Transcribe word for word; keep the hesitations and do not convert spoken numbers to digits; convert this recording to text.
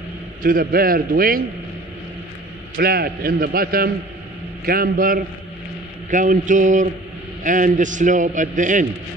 to the bird wing, flat in the bottom, camber, contour, and the slope at the end.